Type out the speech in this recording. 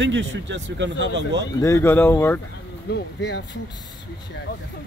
Think you should just, you can have a walk. There you go, that'll work. No, they are fruits which are just.